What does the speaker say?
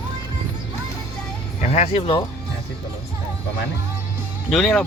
อย่าง 50 โล 50 กว่าโล ประมาณนี้ อยู่นี่เรา